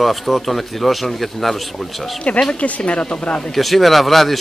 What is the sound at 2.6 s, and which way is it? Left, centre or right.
Speech, left.